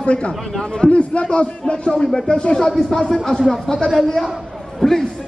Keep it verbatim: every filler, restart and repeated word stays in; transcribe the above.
Africa. Please let us make sure we maintain social distancing as we have started earlier. Please.